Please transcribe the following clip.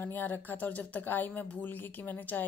यहाँ रखा था और जब तक आई मैं भूल गई कि मैंने चाय।